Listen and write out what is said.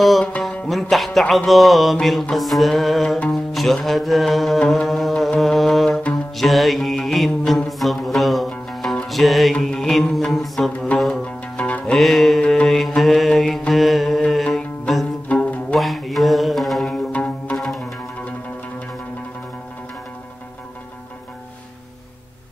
ومن تحت عظام القسام شهداء جايين من صبرا، جايين من صبرا. هاي هاي هاي مذبوح يا يما.